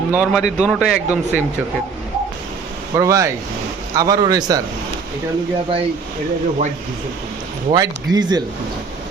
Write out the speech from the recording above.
Normally দোনোটাই একদম same চোখের। বড় ভাই, আবারও রেসার। এটা হলো গিয়া ভাই, এটা white grizzle. White grizzle.